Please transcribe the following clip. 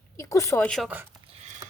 І кусочок.